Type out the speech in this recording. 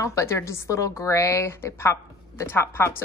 But they're just little gray. They pop, the top pops